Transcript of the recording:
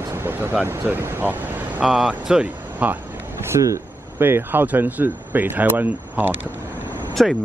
火车站这里啊，这里是被号称是北台湾最美。